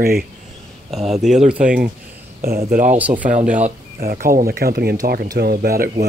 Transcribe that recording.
The other thing that I also found out calling the company and talking to them about it